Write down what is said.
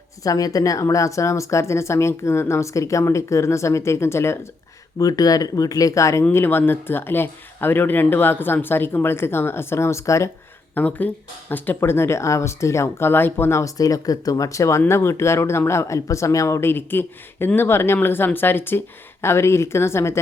സമയത്ത് തന്നെ നമ്മൾ അസർ നമസ്കാരത്തിന്റെ സമയം നമസ്കരിക്കാൻ വേണ്ടി കയറുന്ന സമയത്തായിരിക്കും ചില വീട്ടുകാർ വീട്ടിലേക്ക് ആരെങ്കിലും വന്നെത്തുക, അല്ലേ? അവരോട് രണ്ട് വാക്ക് സംസാരിക്കുമ്പോഴത്തേക്ക് അസർ നമസ്കാരം നമുക്ക് നഷ്ടപ്പെടുന്ന ഒരു അവസ്ഥയിലാവും, ഖളായി പോകുന്ന അവസ്ഥയിലൊക്കെ എത്തും. പക്ഷേ വന്ന വീട്ടുകാരോട് നമ്മൾ അല്പസമയം അവിടെ ഇരിക്ക് എന്ന് പറഞ്ഞ് നമ്മൾ സംസാരിച്ച് അവർ ഇരിക്കുന്ന സമയത്ത്.